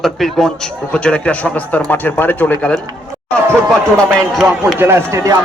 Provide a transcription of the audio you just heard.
পীরগঞ্জ উপজেলা ক্রীড়া সংস্থার মাঠের বাইরে চলে গেলেন। ফুটবল টুর্নামেন্ট রংপুর জেলা স্টেডিয়াম।